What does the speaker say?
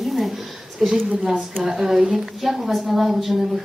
Скажіть, будь ласка, як у вас налагоджений